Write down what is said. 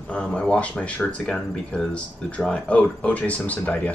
I washed my shirts again because the dry... Oh, O.J. Simpson died yesterday.